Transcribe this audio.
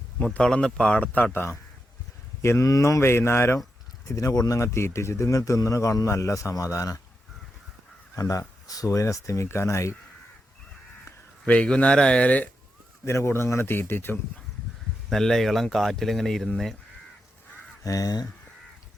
മുത്താളൊന്ന് പാടത്താട്ടാ. എന്നും വൈകുന്നേരം ഇതിനെ കൊണ്ടിങ്ങനെ തീറ്റിച്ചു. ഇതിങ്ങനെ തിന്നണ കാണുന്ന നല്ല സമാധാനം. കണ്ട, സൂര്യൻ അസ്തമിക്കാനായി. വൈകുന്നേരം ആയാൽ ഇതിനെ കൂടുതൽ ഇങ്ങനെ തീറ്റിച്ചും നല്ല ഇളം കാറ്റിലിങ്ങനെ ഇരുന്ന്.